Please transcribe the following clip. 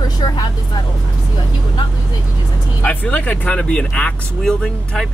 For sure have this at all times. You would not lose it, you just attain it. I feel like I'd kind of be an axe-wielding type